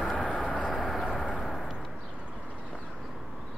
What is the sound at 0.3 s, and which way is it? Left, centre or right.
Vehicle, left.